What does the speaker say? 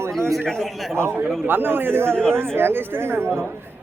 வந்தவங்க எதுக்கு வராங்க? எங்கள் இஷ்டத்துக்கு நாங்கள் வரோம்.